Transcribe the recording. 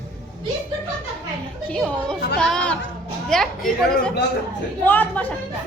কি অবস্থা দেখ, কি করেছে বদমাশ একটা।